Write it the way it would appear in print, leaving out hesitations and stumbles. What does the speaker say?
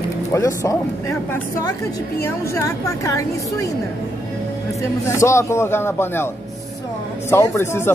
Olha só. É a paçoca de pinhão já com a carne suína. Nós temos aqui. Só colocar na panela. Só. Sal precisa.